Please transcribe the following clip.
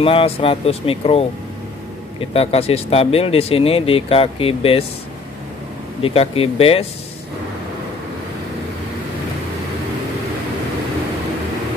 Minimal 100 mikro. Kita kasih stabil di sini di kaki base. Di kaki base.